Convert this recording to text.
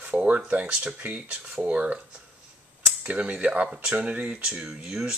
Forward. Thanks to Pete for giving me the opportunity to use